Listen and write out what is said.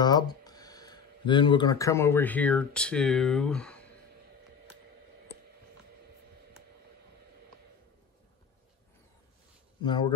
Then we're going to come over here to, now we're